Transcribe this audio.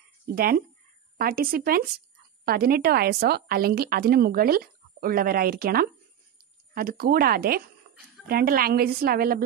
Then participants 18 വയസ്സോ അല്ലെങ്കിൽ അതിനു മുകളിൽ ഉള്ളവരായിരിക്കണം. അത് കൂടാതെ രണ്ട് ലാംഗ്വേജസിൽ അവൈലബിൾ.